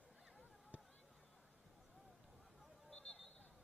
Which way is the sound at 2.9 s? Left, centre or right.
Centre.